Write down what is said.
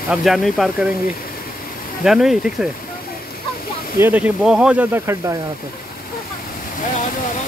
अब जानवी पार करेंगी। जानवी ठीक से, ये देखिए बहुत ज़्यादा खड्डा है यहाँ पर।